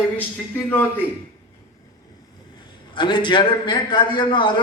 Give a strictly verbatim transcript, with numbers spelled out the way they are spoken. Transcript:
એવી સ્થિતિ નહોતી. અને જ્યારે મેં કાર્યનો આરંભ